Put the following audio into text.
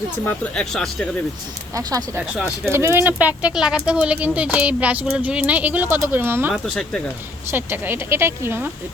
দিচ্ছি মাত্র 180 টাকা দিয়ে দিচ্ছি। 180 টাকা। 180 টাকা। যে বিভিন্ন প্যাক ট্যাক লাগাতে হলে কিন্তু যে এই ব্রাশগুলো জুড়ি নাই, এগুলো কত করে মামা? মাত্র 60 টাকা। 60 টাকা। এটা কি মামা?